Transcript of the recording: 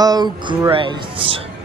Oh, great.